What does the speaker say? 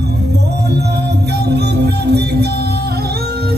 बोलो कब प्रतिकार।